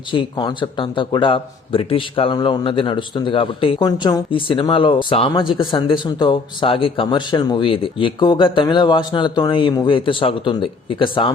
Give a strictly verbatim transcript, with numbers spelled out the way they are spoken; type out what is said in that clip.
Concept అంతా కూడా British కాలంలో ఉన్నది నడుస్తుంది కాబట్టి కొంచెం ఈ సినిమాలో సామాజిక సందేశంతో సాగే కమర్షియల్ మూవీ ఇది. ఎక్కువగా తమిళ వాసనలతోనే ఈ మూవీ అయితే సాగుతుంది. ఇక.